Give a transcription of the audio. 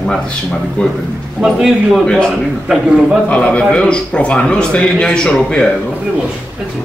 Κομμάτι σημαντικό επενδυτικό. Μα το ίδιο τα κιλοβάτ. Αλλά βεβαίως προφανώς θέλει μια ισορροπία εδώ. Ακριβώς. Έτσι.